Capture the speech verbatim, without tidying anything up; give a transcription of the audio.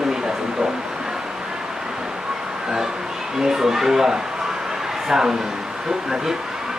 มีแต่ฝนตก ในส่วนตัว สั่งทุกอาทิตย์